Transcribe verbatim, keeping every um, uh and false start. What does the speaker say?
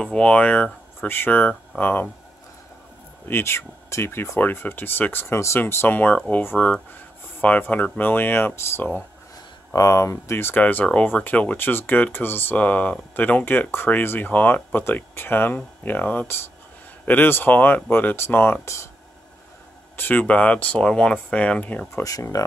Wire for sure. Um, each T P forty fifty-six consumes somewhere over five hundred milliamps, so um, these guys are overkill, which is good 'cause uh, they don't get crazy hot, but they can. Yeah, that's it is hot, but it's not too bad, so I want a fan here pushing down.